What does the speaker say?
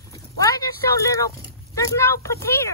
Why is there so little? There's no potato.